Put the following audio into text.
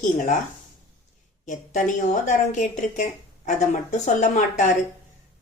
இருக்கீங்களா? எத்தனையோ தரம் கேட்டிருக்கேன், அதை மட்டும் சொல்ல மாட்டாரு.